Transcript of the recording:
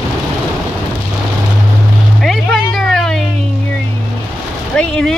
Lightning.